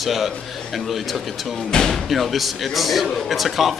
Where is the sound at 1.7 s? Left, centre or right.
Centre.